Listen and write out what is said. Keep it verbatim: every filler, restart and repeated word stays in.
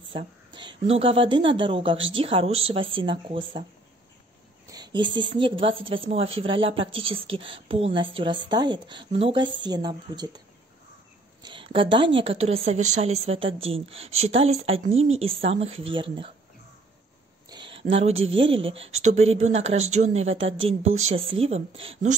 Много воды на дорогах, жди хорошего сенокоса. Если снег двадцать восьмого февраля практически полностью растает, много сена будет. Гадания, которые совершались в этот день, считались одними из самых верных. В народе верили, чтобы ребенок, рожденный в этот день, был счастливым, нужно